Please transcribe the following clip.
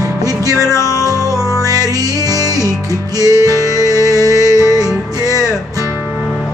He'd given all that he could give.